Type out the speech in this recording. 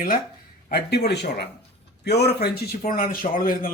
അടിപൊളി ഷോളാണ്. Pure French ഷിഫോണിലാണ് shawl വരുന്നത്.